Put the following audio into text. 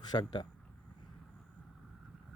পোশাকটা।